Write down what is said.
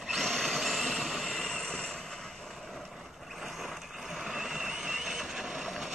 (no speech)